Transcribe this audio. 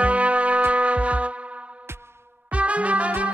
(no speech)